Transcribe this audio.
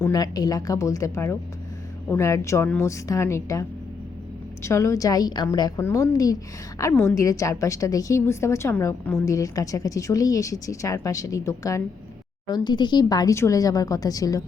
ওনার এলাকা বলতে পারো, ওনার জন্মস্থান এটা। চলো যাই আমরা এখন মন্দির। আর মন্দিরের চারপাশটা দেখেই বুঝতে পারছো আমরা মন্দিরের কাছাকাছি চলেই এসেছি। চারপাশেরই দোকান। রন্তি থেকেই বাড়ি চলে যাবার কথা ছিল।